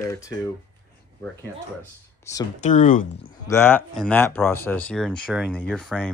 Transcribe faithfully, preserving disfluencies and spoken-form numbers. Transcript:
There too, where it can't twist. So through that and that process, you're ensuring that your frame